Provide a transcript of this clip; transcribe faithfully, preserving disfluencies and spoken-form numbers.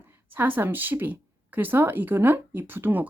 사, 삼, 십이. 그래서 이거는 이 부등호가.